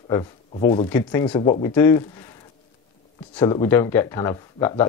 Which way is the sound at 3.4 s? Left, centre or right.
Centre.